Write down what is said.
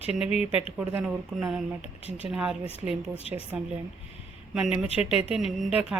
చిన్నవి పెట్టకూడదని ఊరుకున్నాను అనమాట. చిన్న చిన్న హార్వెస్ట్లు ఏం పోస్ట్ చేస్తాంలే అని. మన నిమ్మ చెట్టు అయితే నిండా.